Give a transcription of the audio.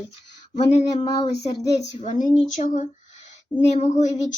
Вони не мали сердець, вони нічого не могли відчути.